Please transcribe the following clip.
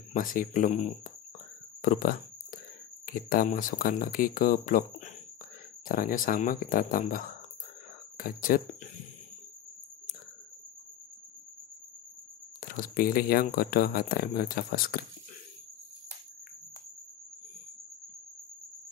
Masih belum berubah. Kita masukkan lagi ke blog. Caranya sama, kita tambah gadget, terus pilih yang kode HTML JavaScript.